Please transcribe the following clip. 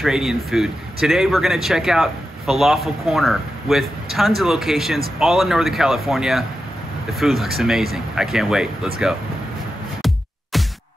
Mediterranean food. Today we're gonna check out Falafel Corner with tons of locations all in Northern California. The food looks amazing. I can't wait. Let's go.